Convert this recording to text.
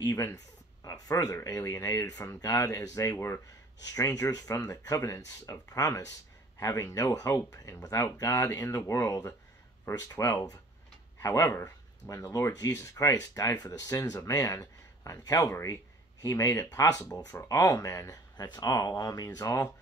Even further alienated from God, as they were strangers from the covenants of promise, having no hope and without God in the world. Verse 12. However, when the Lord Jesus Christ died for the sins of man on Calvary, he made it possible for all men, that's all, all means all,